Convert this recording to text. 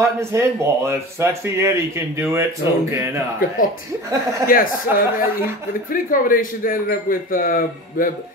In his head, well, if Sexy Eddie can do it, so can I. Yes, the fitting combination ended up with.